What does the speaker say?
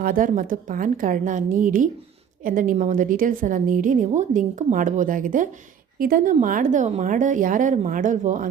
ಆಧಾರ್ ಮತ್ತು ಪ್ಯಾನ್ ಕಾರ್ಡನ್ನ ನೀಡಿ, ಅಂದರೆ ನಿಮ್ಮ ಒಂದು ಡೀಟೇಲ್ಸನ್ನು ನೀಡಿ ನೀವು ಲಿಂಕ್ ಮಾಡ್ಬೋದಾಗಿದೆ. ಇದನ್ನು ಯಾರ್ಯಾರು ಮಾಡಲ್ವೋ.